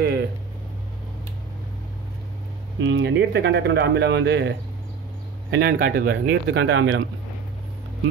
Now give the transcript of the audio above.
நீர்த்த கந்தகத்தினுடைய அமிலம் வந்து என்னன்னு காட்டுது பாருங்க. நீர்த்த கந்தக அமிலம்.